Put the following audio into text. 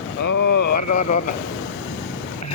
ஓ, வரட்டும் வரட்டும் வரட்டும்.